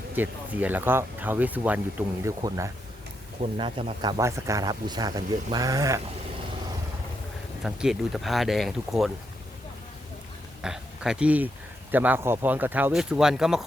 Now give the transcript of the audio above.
เจ็ดเศียรแล้วก็ท้าวเวสสุวรรณอยู่ตรงนี้ทุกคนนะ คนน่าจะมากราบไหว้สักการะบูชากันเยอะมาก สังเกตดูแต่ผ้าแดงทุกคน อ่ะใครที่จะมาขอพรกับท้าวเวสสุวรรณก็มา